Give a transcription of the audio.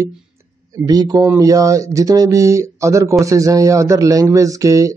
BCom या जितने भी अदर कोर्सेज हैं या अदर लैंग्वेज के।